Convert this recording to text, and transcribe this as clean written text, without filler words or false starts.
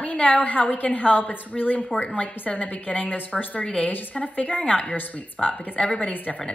Let me know how we can help. It's really important, like you said in the beginning, those first 30 days, just kind of figuring out your sweet spot because everybody's different.